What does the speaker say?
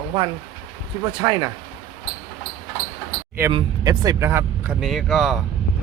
2000 คิดว่าใช่นะ M F10 นะครับ คันนี้ก็